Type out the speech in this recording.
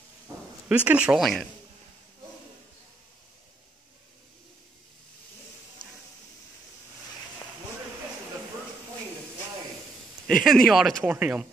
Who's controlling it? In the auditorium.